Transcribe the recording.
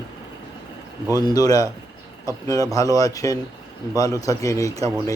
বন্ধুরা, আপনারা ভালো আছেন, ভালো থাকেন এই কামনাই।